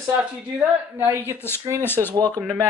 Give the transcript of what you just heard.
After you do that, now you get the screen that says welcome to